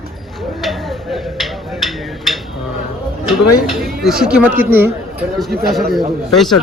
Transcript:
छोटू भाई, इसकी कीमत कितनी है? इसकी 65 है. 65.